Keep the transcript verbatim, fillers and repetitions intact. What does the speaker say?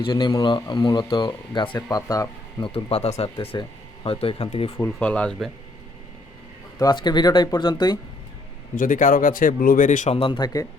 জন্যই মূলত গাছের পাতা নতুন পাতা ছাড়তেছে, হয়তো এখান থেকে ফুল ফল আসবে। তো আজকের ভিডিওটা এই পর্যন্তই। যদি কারো কাছে ব্লুবেরির সন্ধান থাকে।